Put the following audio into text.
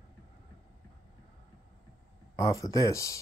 off of this.